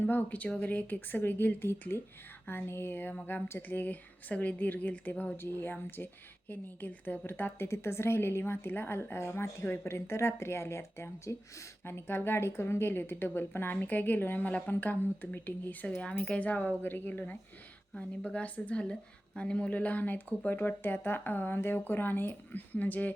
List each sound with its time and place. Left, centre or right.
0.0 s a woman's voice: left